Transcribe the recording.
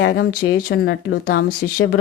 త్యాగం చేయుచున్నట్లు తాము శిష్య.